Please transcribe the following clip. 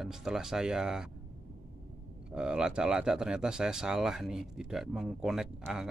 Dan setelah saya lacak-lacak ternyata saya salah nih, tidak mengkonek.